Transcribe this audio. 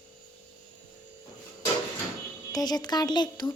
त्याच्यात काढले तू?